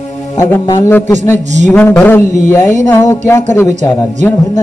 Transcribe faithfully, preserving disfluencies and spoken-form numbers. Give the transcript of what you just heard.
अगर मान लो किसने जीवन भर लिया ही ना हो, क्या करे बेचारा, जीवन भर।